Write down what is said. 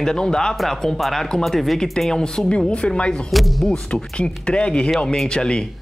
Ainda não dá para comparar com uma TV que tenha um subwoofer mais robusto, que entregue realmente ali.